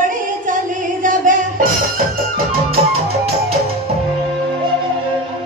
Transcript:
चली जाबे।